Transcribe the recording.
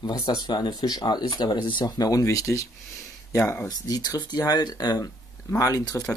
Was das für eine Fischart ist, aber das ist ja auch mehr unwichtig. Ja, die trifft die halt, Marlin trifft halt.